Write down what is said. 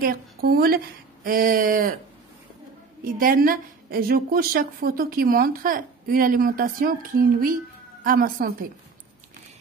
كيقول إذا je coche chaque photo qui montre une alimentation qui nuit à ma santé.